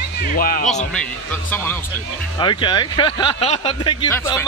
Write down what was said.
Wow. It wasn't me, but someone else did. Okay. Thank you so much.